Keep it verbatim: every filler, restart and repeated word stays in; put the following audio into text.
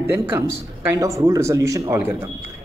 Then comes kind of rule resolution algorithm.